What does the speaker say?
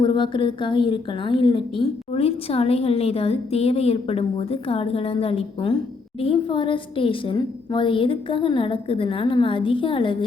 உருவாக்குறதுக்காக இருக்கலாம், இல்லாட்டி தொழிற்சாலைகளில் ஏதாவது தேவை ஏற்படும் போது காடுகளை வந்து அழிப்போம். டீஃபாரஸ்டேஷன் எதுக்காக நடக்குதுன்னா, நம்ம அதிக அளவு.